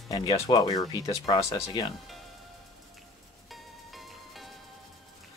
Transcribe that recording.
And guess what? We repeat this process again.